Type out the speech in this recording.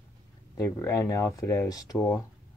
They ran out of their store.